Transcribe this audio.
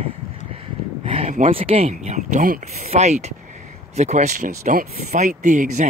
Once again, you know, don't fight the questions. Don't fight the exam.